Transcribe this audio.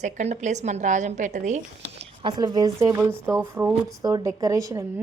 Second place మన రాజంపేటది. అసలు వెజిటేబుల్స్తో, ఫ్రూట్స్తో decoration.